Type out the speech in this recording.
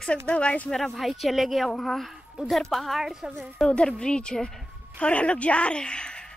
सकते हो गाइस, मेरा भाई चले गया वहाँ, उधर पहाड़ सब है, उधर ब्रिज है और हम लोग जा रहे हैं।